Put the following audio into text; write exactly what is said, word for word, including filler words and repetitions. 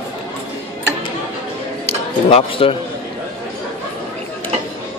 Lobster.